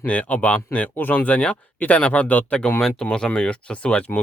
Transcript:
oba urządzenia i tak naprawdę od tego momentu możemy już przesyłać.